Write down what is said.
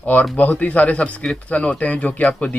और बहुत ही सारे सब्सक्रिप्शन होते हैं जो कि आपको।